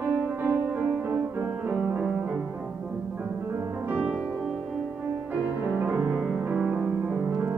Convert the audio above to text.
(no speech)